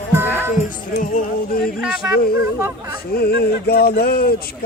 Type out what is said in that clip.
Tej strony Wisły cyganeczka.